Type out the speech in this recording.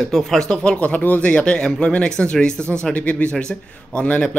তো first of all কথাটো হ'ল যে ইয়াতে employment exchange registration certificate বিচাৰিছে অনলাইন এপ্লাই।